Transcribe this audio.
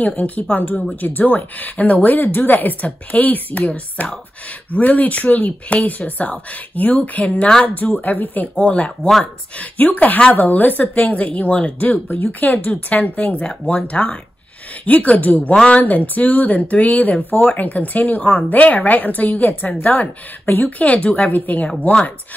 And keep on doing what you're doing. And the way to do that is to pace yourself. Really, truly pace yourself. You cannot do everything all at once. You could have a list of things that you want to do, but you can't do 10 things at one time. You could do 1, then 2, then 3, then 4, and continue on there, right? Until you get 10 done. But you can't do everything at once.